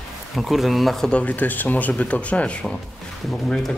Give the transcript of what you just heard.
No kurde, no na hodowli to jeszcze może by to przeszło. To mógłby tak.